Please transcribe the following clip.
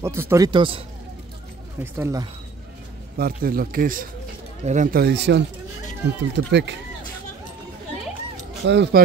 Otros toritos. Ahí está la parte de lo que es la gran tradición en Tultepec. Saludos para